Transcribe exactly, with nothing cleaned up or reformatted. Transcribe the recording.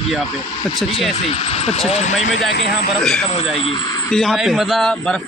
यहाँ पे। अच्छा। ठीक है, ऐसे ही। अच्छा। और मई में जाके यहाँ बर्फ खत्म हो जाएगी। यहाँ पे मज़ा बर्फ।